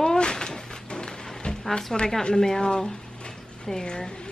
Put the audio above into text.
That's what I got in the mail there.